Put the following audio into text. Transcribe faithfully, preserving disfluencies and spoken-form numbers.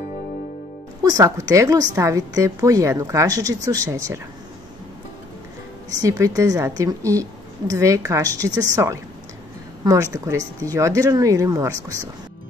U svaku teglu stavite po jednu kašičicu šećera. Sipajte zatim i dve kašičice soli. Možete koristiti jodiranu ili morsku so.